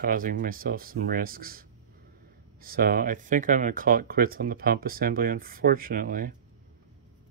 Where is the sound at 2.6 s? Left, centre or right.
Right.